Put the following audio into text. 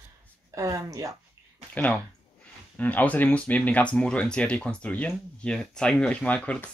Ja. Genau. Außerdem mussten wir eben den ganzen Motor im CAD konstruieren. Hier zeigen wir euch mal kurz.